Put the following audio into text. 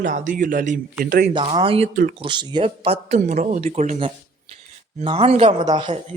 அதியுல் அலீம் என்ற இந்த ஆயத்துல் குர்சியை 10 முறை ஓதிக்கொள்ளுங்க. நான்காவதாக.